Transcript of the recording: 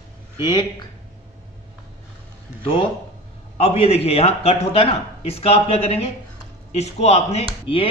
1 2। अब ये देखिए यहां कट होता है ना, इसका आप क्या करेंगे, इसको आपने ये।